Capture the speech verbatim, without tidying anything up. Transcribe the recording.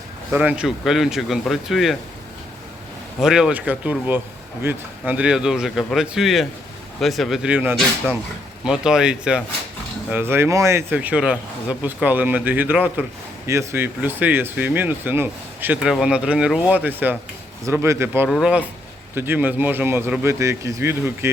Таранчук, калюнчик он працює. Горілочка турбо від Андрія Довжика працює. Леся Петрівна десь там мотається, е, займається. Вчора запускали ми дегідратор. Є свої плюси, є свої мінуси. Ну, ще треба натренуватися, зробити пару раз. Тоді ми зможемо зробити якісь відгуки.